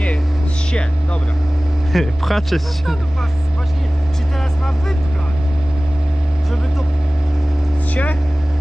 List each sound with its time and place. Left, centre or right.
1.9 s speech: centre
7.9 s vehicle: left